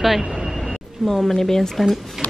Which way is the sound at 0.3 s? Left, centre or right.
Right.